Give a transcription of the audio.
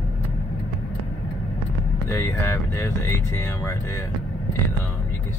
There you have it. There's the ATM right there. And you can